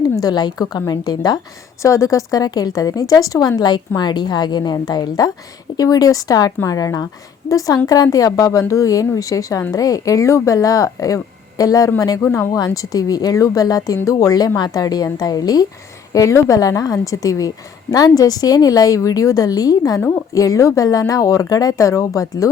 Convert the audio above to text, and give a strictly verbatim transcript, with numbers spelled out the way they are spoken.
ನಿಮ್ಮದು like ಕಮೆಂಟಿಂದ. So ಅದಕ್ಕೋಸ್ಕರ ಕೇಳ್ತಾ ಇದ್ದೀನಿ, ಜಸ್ಟ್ ಒಂದು ಲೈಕ್ ಮಾಡಿ ಹಾಗೇನೆ ಅಂತ ಹೇಳ್ತಾ ಈ ವಿಡಿಯೋ ಸ್ಟಾರ್ಟ್ ಮಾಡೋಣ. ಇದು ಸಂಕ್ರಾಂತಿ ಹಬ್ಬ ಬಂದು ಏನು ವಿಶೇಷ ಅಂದರೆ, ಎಳ್ಳು ಬೆಲ್ಲ ಎಲ್ಲರ ಮನೆಗೂ ನಾವು ಹಂಚ್ತೀವಿ. ಎಳ್ಳು ಬೆಲ್ಲ ತಿಂದು ಒಳ್ಳೆ ಮಾತಾಡಿ ಅಂತ ಹೇಳಿ ಎಳ್ಳು ಬೆಲ್ಲನ ಹಂಚ್ತೀವಿ. ನಾನು ಜಸ್ಟ್ ಏನಿಲ್ಲ, ಈ ವಿಡಿಯೋದಲ್ಲಿ ನಾನು ಎಳ್ಳು ಬೆಲ್ಲನ ಹೊರ್ಗಡೆ ತರೋ ಬದಲು.